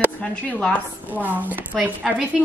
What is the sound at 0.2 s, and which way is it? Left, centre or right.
Speech, centre.